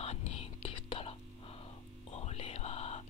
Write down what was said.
何人って言ったら、俺は。